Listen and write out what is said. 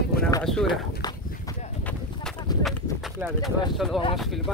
Una basura. Claro, todo esto lo vamos filmando.